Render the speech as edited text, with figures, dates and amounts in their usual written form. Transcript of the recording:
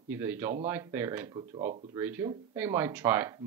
If they don't like their input to output ratio, they might try